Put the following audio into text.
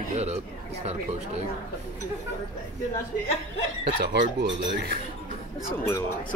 That up. It's not a poached egg. That's a hard-boiled egg. It's a little.